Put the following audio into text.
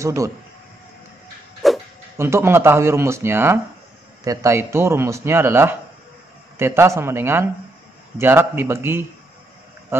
Sudut. Untuk mengetahui rumusnya, theta itu rumusnya adalah theta sama dengan jarak dibagi.